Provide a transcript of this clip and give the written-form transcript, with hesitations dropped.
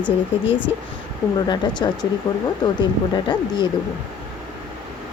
রেখে দিয়েছি। কুমড়ো ডাঁটা চচ্চড়ি করব, তো তেল ডাঁটা দিয়ে দেবো।